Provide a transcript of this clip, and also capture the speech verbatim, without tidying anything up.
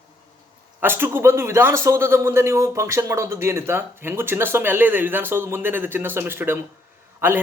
ಅಷ್ಟಕ್ಕೂ ಬಂದು ವಿಧಾನಸೌಧದ ಮುಂದೆ ನೀವು ಫಂಕ್ಷನ್ ಮಾಡುವಂಥದ್ದು ಏನಿತ್ತ? ಹೆಂಗೂ ಚಿನ್ನಸ್ವಾಮಿ ಅಲ್ಲೇ ಇದೆ, ವಿಧಾನಸೌಧದ ಮುಂದೆನೇ ಇದೆ ಚಿನ್ನಸ್ವಾಮಿ ಸ್ಟೇಡಿಯಂ. ಅಲ್ಲಿ.